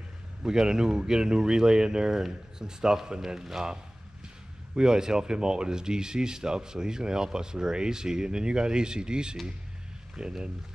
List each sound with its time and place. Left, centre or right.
0.4 s speech: centre